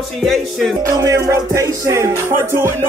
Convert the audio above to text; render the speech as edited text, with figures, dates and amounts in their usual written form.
Negotiation, through in rotation, hard to ignore.